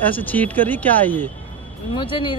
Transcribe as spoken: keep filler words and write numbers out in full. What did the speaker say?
ऐसे चीट कर रही, क्या है ये? मुझे नहीं।